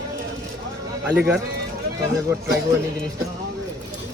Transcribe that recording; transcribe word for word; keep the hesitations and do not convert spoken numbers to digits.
আলিগড়। তো আমি একবার ট্রাই করে নিই জিনিসটা।